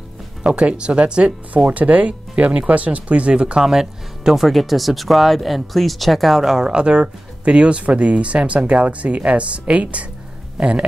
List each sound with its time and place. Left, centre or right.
0.6 s speech: centre
3.6 s speech: centre
4.5 s speech: centre
6.6 s speech: centre